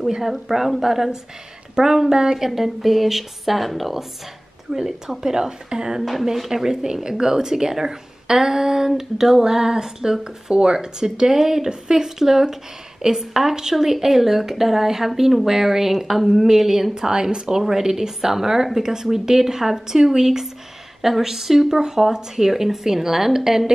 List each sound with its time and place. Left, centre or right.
0.0 s speech: centre
4.7 s speech: centre